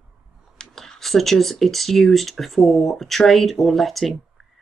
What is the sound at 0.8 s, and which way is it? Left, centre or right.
Speech, centre.